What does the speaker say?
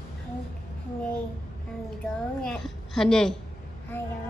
Hình gì? Hình gì?